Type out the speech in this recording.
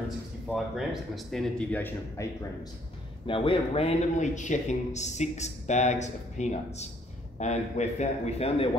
165 grams and a standard deviation of 8 grams. Now we're randomly checking 6 bags of peanuts, and we found their